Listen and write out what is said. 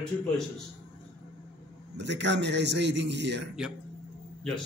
Two places. But the camera is reading here. Yep. Yes.